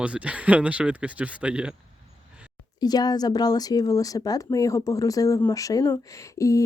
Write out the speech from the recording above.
На швидкості встає. Я забрала свій велосипед, ми його погрузили в машину і.